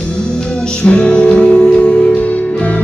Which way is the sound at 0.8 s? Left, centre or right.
Left.